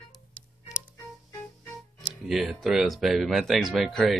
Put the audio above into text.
Yeah, thrills, baby. Man, things been crazy.